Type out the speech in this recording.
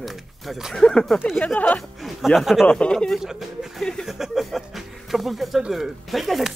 解説。やだ。やだ。カプンカチャンネル大解説。